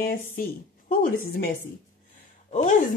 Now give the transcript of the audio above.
Messy. Ooh, this is messy. Oh, this is